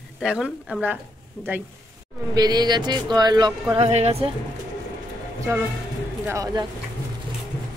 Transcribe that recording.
তো এখন আমরা যাই। বেরিয়ে গেছি, ঘর লক করা হয়ে গেছে, চলো যাওয়া যাক।